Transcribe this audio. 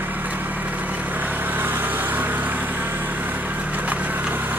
(no speech)